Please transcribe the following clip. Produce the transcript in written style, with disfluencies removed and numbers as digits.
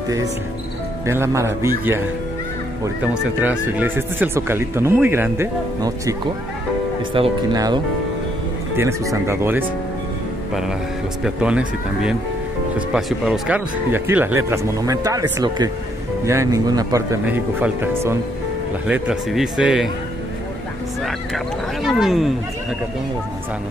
Vean la maravilla. Ahorita vamos a entrar a su iglesia. Este es el zocalito, no muy grande, no chico. Está adoquinado. Tiene sus andadores para los peatones y también su espacio para los carros. Y aquí las letras monumentales, lo que ya en ninguna parte de México falta son las letras. Y dice Zacatlán, Zacatlán de las Manzanas.